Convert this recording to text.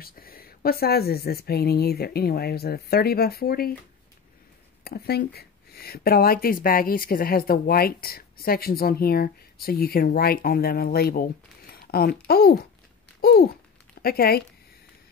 What size is this painting either? Anyway, was it a 30 by 40? I think. But I like these baggies because it has the white sections on here so you can write on them and label. Oh, okay.